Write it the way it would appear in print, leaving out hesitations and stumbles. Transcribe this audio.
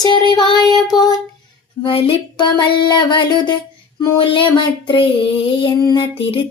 ചെറിവായ പോൽ വലിപ്പമല്ല വലുത് മൂല്യമത്രേ എന്ന.